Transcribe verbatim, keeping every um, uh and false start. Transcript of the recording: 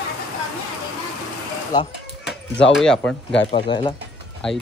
चला जाऊया आपण गाय पाजायला. आई.